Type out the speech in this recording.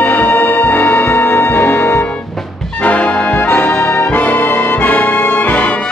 (no speech)